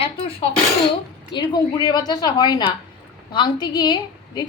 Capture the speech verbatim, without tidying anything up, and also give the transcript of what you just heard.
এত শক্ত, এরকম গুড়ের বাতাসা হয় না। ভাঙতে গিয়ে।